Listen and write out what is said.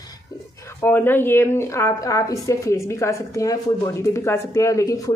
और ना ये आप इससे फेस भी कर सकते हैं, फुल बॉडी पे भी कर सकते हैं, लेकिन फुल।